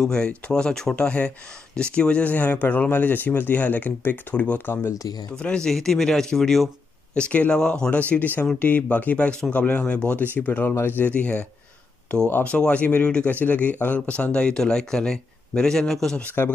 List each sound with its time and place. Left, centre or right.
0.0 s speech: centre
7.2 s speech: centre
8.1 s speech: left
12.4 s speech: centre
16.4 s speech: left